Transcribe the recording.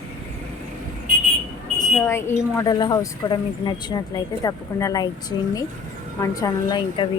So ఈ model house కూడా మీకు నచ్చినట్లయితే తప్పకుండా లైక్ చేయండి. మన ఛానల్లో ఇంకా.